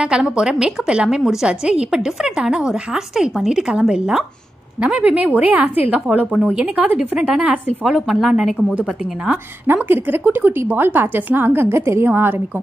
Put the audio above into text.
கிளம்ப போகிற மேக்கப் எல்லாமே முடிச்சாச்சு. இப்போ டிஃப்ரெண்ட்டான ஒரு ஹேர் ஸ்டைல் பண்ணிட்டு கிளம்பிடலாம். நம்ம எப்பயுமே ஒரே ஹேர் ஸ்டைல் தான் ஃபாலோ பண்ணுவோம். என்னைக்காவது டிஃப்ரெண்ட்டான hair style follow பண்ணலாம்னு நினைக்கும் போது பார்த்தீங்கன்னா நமக்கு இருக்கிற குட்டி குட்டி பால் பேச்சஸ்லாம் அங்கங்கே தெரிய ஆரம்பிக்கும்.